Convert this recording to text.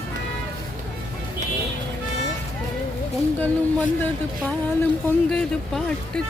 பொங்கலும் வந்தது பாலும் பொங்குது பாட்டு.